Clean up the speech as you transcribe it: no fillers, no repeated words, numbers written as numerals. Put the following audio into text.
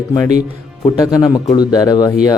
ಮಾಡಿ. ಪುಟ್ಟಕ್ಕನ ಮಕ್ಕಳು ಧಾರಾವಾಹಿಯ.